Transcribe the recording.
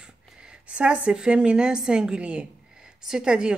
Ça, c'est féminin singulier. C'est-à-dire,